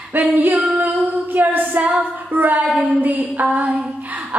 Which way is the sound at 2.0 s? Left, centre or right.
Right.